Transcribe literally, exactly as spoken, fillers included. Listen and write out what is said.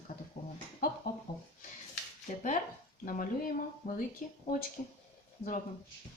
Такого. Оп-оп-оп. Тепер намалюємо великі очки. Зробимо.